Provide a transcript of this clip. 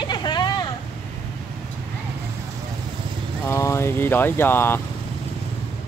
Rồi ghi đổi giò.